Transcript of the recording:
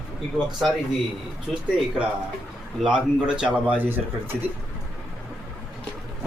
ఇక ఒకసారి ఇది చూస్తే ఇక్కడ లాకింగ్ కూడా చాలా బాగా చేశారు ఫ్రెండ్స్ ఇది.